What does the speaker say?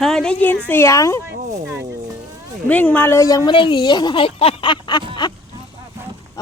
ได้ยินเสียง โอ้โห วิ่งมาเลยยังไม่ได้หวีอะไร